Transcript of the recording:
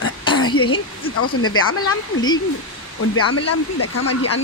Hier hinten sind auch so eine Wärmelampen liegen und Wärmelampen, da kann man die